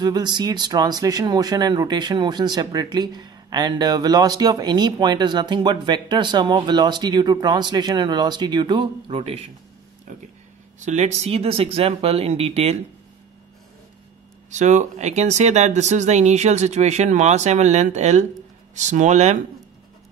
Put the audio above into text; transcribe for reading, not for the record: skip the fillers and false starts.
We will see its translation motion and rotation motion separately, and velocity of any point is nothing but vector sum of velocity due to translation and velocity due to rotation. Okay, so let's see this example in detail. So I can say that this is the initial situation, mass m and length L, small m.